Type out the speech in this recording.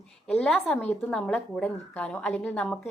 എല്ലാ സമയത്തും നമ്മളെ കൂടെ നിൽക്കാനോ അല്ലെങ്കിൽ നമുക്ക്